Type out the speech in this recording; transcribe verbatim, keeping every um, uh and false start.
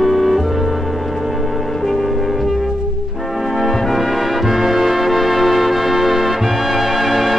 (no speech)